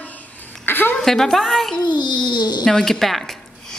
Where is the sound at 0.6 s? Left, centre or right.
Left.